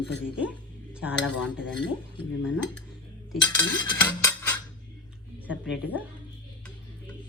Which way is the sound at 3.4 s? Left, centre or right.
Centre.